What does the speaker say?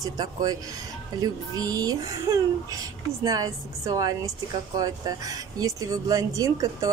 Такой любви, не знаю, сексуальности какой-то. Если вы блондинка, то